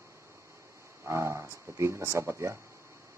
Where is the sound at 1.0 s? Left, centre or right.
Right.